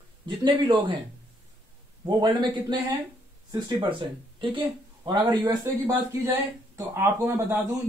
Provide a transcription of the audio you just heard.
जितने भी लोग हैं वो वर्ल्ड में कितने हैं? 60%, ठीक है। और अगर यूएसए की बात की जाए तो आपको मैं बता दूं।